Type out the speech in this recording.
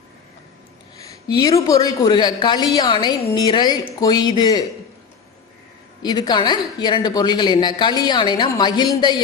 இரு பொருள் கூறுக. களியானை நிரல் கொய்து. இதுக்கான இரண்டு பொருள்கள் என்ன? களியானைனா மகிழ்ந்த.